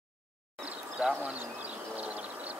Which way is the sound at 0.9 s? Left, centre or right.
Centre.